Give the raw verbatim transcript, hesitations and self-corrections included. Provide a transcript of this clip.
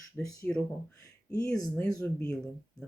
До сірого, і знизу білим.